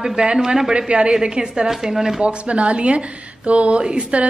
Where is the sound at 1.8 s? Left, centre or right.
Centre.